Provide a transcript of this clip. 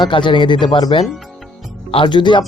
কালচারিংয়ে দিতে পারবেন। আর যদি